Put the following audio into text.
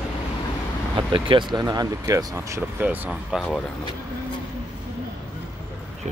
حتى كاس لهنا، عندك كاس، ها تشرب كاس، ها قهوة لهنا.